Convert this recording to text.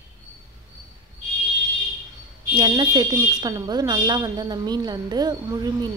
எண்ணெய் சேர்த்து மிக்ஸ் பண்ணும்போது நல்லா வந்து அந்த மீனில் வந்து முழு மீன்.